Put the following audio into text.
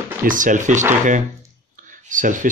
ये selfie stick है, selfie.